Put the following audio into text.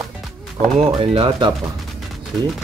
como en la tapa, ¿sí?